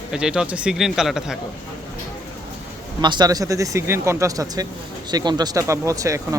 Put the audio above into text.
এই যে এটা হচ্ছে সি গ্রিন কালারটা থাকবে, মাস্টারের সাথে যে sea green contrast আছে সেই কন্ট্রাস্টটা পাবো হচ্ছে এখন।